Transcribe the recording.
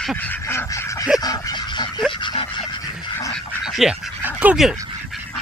Yeah, go get it.